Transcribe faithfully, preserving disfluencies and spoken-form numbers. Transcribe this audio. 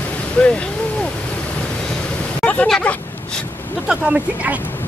Ui. Tôi tôi tôi tôi tôi mình xích này.